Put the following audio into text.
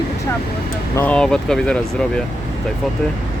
Trzeba było zrobić. No, Władkowi zaraz zrobię tutaj foty.